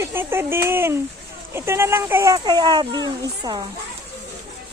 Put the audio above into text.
Nito din. Ito na lang kaya kay Abby yung isa.